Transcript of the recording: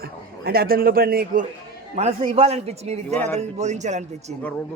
అంటే అతని లోపల నీకు మనసు ఇవ్వాలనిపించింది, మీ విద్యను అతనికి బోధించాలనిపించింది. ఒక 2.